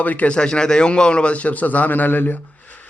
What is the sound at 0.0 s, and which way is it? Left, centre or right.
Speech, left.